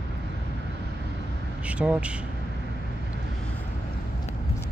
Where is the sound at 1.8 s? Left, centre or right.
Centre.